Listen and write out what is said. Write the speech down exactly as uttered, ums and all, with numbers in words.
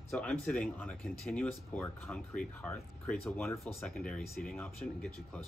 So I'm sitting on a continuous pour concrete hearth. It creates a wonderful secondary seating option and gets you close.